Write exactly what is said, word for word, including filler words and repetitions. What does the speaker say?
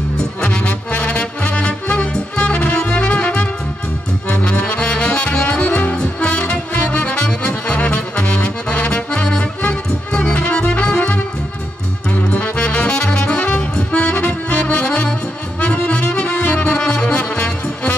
(no speech)